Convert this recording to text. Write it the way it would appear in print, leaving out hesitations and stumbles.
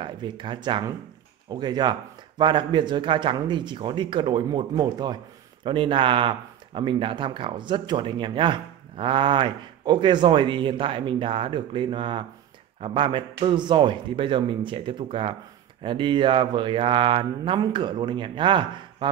Lại về cá trắng, ok chưa? Và đặc biệt giới cá trắng thì chỉ có đi cơ đổi 1-1 thôi, cho nên là mình đã tham khảo rất chuẩn anh em nhá. Ok rồi, thì hiện tại mình đã được lên 3m4 rồi. Thì bây giờ mình sẽ tiếp tục đi với 5 cửa luôn anh em nhá. Và